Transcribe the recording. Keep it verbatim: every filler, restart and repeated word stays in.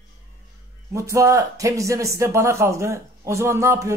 Mutfağı temizlemesi de bana kaldı. O zaman ne yapıyorum?